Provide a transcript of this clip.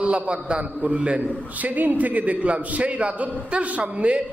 আল্লাহ পাক দান করলেন। সেদিন থেকে দেখলাম সেই রাজত্বের সামনে।